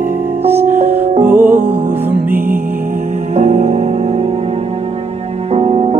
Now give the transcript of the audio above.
Over me.